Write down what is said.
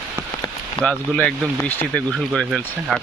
গাছগুলো একদম বৃষ্টিতে গোসল করে ফেলছে।